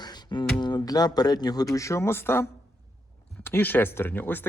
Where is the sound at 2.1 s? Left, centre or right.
Left.